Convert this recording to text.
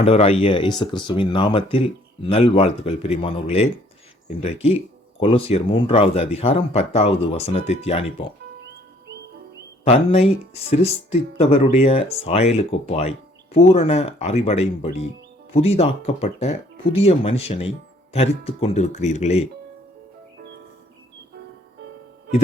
ஆண்டவராகிய இயேசு கிறிஸ்துவின் நாமத்தில் நல்வாழ்த்துக்கள் பிரியமானவர்களே. இன்றைக்கு கொலோசியர் 3வது அதிகாரம் 10வது வசனத்தை தியானிப்போம். தன்னை சிருஷ்டித்தவருடைய சாயலுக்கொப்பாய் பூரண அறிவடையும்படி புதிதாக்கப்பட்ட புதிய மனுஷனை தரித்து கொண்டிருக்கிறீர்களே.